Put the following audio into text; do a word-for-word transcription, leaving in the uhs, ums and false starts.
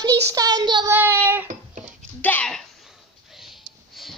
Please stand over there.